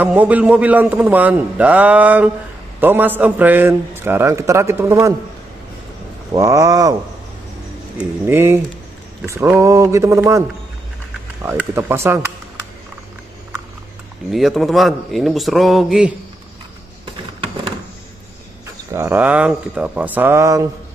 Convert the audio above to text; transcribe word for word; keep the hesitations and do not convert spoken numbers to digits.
Mobil-mobilan teman-teman dan Thomas and Friends. Sekarang kita rakit teman-teman. Wow, ini bus Rogi teman-teman. Ayo kita pasang. Lihat teman-teman, ini bus Rogi. Sekarang kita pasang.